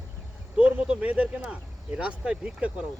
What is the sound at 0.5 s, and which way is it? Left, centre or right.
Speech, centre.